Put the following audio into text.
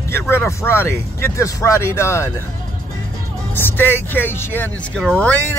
Get rid of Friday. Get this Friday done. Staycation. It's going to rain.